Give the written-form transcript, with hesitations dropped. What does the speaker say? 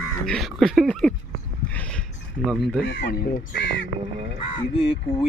നന്ദ. ഇത്.